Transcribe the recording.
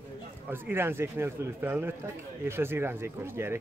Az irányzék nélküli felnőttek és az irányzékos gyerekek.